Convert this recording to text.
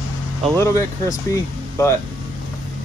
A little bit crispy, but